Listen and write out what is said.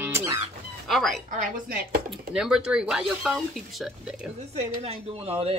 All right. All right, what's next? Number 3. Why your phone keep shutting down? Because it said it ain't doing all that.